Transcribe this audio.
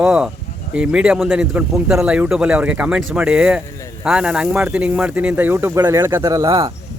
ಈ ಮೀಡಿಯಾ ಮುಂದೆ ನಿಂತ್ಕೊಂಡು ಪುಂಗ್ತಾರಲ್ಲ ಯೂಟ್ಯೂಬಲ್ಲಿ, ಅವ್ರಿಗೆ ಕಮೆಂಟ್ಸ್ ಮಾಡಿ, ಹಾಂ ನಾನು ಹಂಗೆ ಮಾಡ್ತೀನಿ ಹಿಂಗೆ ಮಾಡ್ತೀನಿ ಅಂತ ಯೂಟ್ಯೂಬ್ಗಳಲ್ಲಿ ಹೇಳ್ಕೊತಾರಲ್ಲ.